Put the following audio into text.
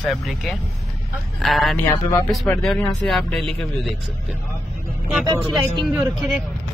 Fabric है। And यहाँ पे वापस पर्दे और यहाँ से आप दिल्ली का व्यू देख सकते हो। यहाँ पे अच्छी लाइटिंग भी हो रखी है, देख।